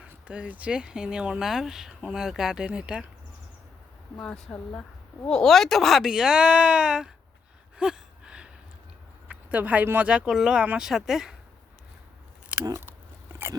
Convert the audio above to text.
তো এই যে ইনি ওনার গার্ডেন এটা, মাশাল্লাহ। ওই তো ভাবি, তো ভাই মজা করলো আমার সাথে।